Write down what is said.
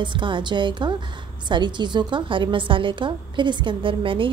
इसका आ जाएगा सारी चीज़ों का, हरे मसाले का। फिर इसके अंदर मैंने।